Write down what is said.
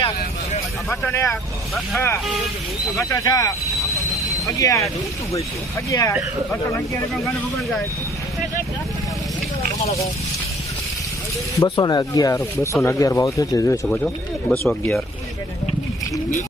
201, 206, 206, 11, 11, 211 રૂપિયા ગાડું ભગવાન. 211, 211 ભાવ થયો છે, જોઈ શકો છો, 211.